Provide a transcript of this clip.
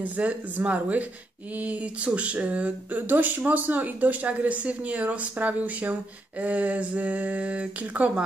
Ze zmarłych. I cóż, dość mocno i dość agresywnie rozprawił się z kilkoma.